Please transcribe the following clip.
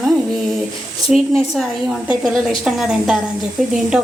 ఇవి స్వీట్నెస్ అవి ఉంటాయి, పిల్లలు ఇష్టంగా తింటారని చెప్పి. దీంట్లో.